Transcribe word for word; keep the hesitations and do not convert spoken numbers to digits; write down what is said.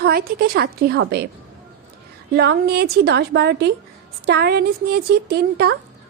ছয় থেকে সাতটি হবে। লং নিয়েছি দশ বারোটি, স্টার অ্যানিস নিয়েছি তিনটা।